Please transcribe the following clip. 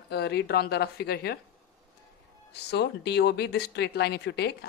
Redrawn the rough figure here. So DOB, this straight line if you take,